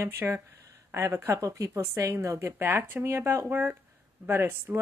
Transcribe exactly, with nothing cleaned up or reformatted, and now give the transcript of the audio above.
Hampshire. I have a couple people saying they'll get back to me about work, but are slow.